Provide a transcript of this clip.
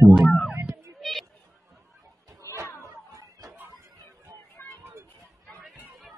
One.